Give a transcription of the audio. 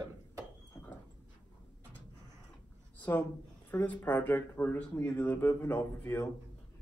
Okay. So for this project, we're just going to give you a little bit of an overview.